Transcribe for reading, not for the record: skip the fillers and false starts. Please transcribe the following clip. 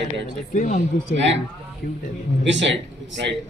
Same Ankush Ma'am, this side, right.